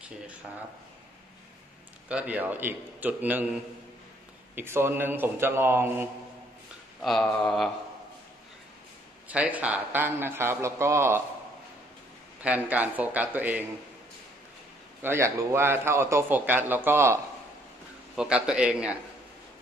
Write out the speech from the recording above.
เคครับ ก็เดี๋ยวอีกจุดหนึ่ง อีกโซนหนึ่งผมจะลอง ใช้ขาตั้งนะครับ แล้วก็ แทนการโฟกัสตัวเอง ก็อยากรู้ว่าถ้า auto focus แล้วก็ โฟกัสตัวเองเนี่ย